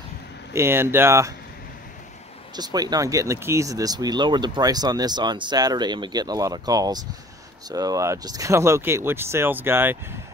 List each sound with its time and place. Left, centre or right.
0.5 s speech: centre
2.5 s speech: centre